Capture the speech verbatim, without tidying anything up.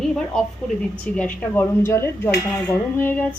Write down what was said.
এবার অফ করে দিচ্ছি গ্যাসটা। গরম জলের জলটা আমার গরম হয়ে গেছে।